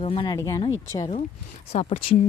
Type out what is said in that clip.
ఇవ్వమని అడిగాను, ఇచ్చారు. సో అప్పుడు చిన్న.